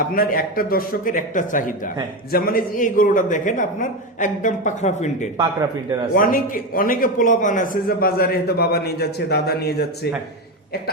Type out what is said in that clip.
আপনার একটা দর্শকের একটা চাহিদা। হ্যাঁ। যেমন এই গরুটা দেখেন, আপনার একদম পাখরা প্রিন্টের। পাকড়া প্রিন্টার আছে। অনেকে অনেকে পোলাপান আছে যে বাজারে হয়তো বাবা নিয়ে যাচ্ছে, দাদা নিয়ে যাচ্ছে। হ্যাঁ। একটা।